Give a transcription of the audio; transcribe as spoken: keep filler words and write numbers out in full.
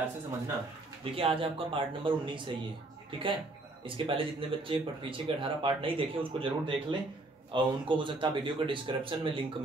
से समझना। देखिए आज आपका पार्ट नंबर उन्नीस है ये, ठीक है। इसके पहले जितने बच्चे पीछे के अठारह पार्ट नहीं देखे उसको जरूर देख लें, और उनको हो सकता है वीडियो के डिस्क्रिप्शन में लिंक।